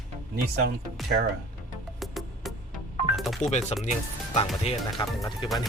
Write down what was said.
Nissan Terra. ต้องพูดเป็นสำเนียงต่างประเทศนะครับมันก็จะคือว่า